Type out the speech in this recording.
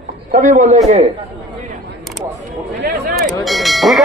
सभी बोलेंगे, ठीक है।